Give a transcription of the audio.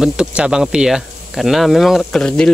Bentuk cabang pi ya, karena memang kerdil.